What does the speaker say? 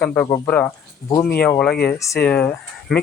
ಗೊಬ್ಬರ ಭೂಮಿಯ ಒಳಗೆ.